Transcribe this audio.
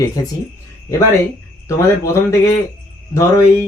রেখেছি। এবারে তোমাদের প্রথম থেকে ধরো এই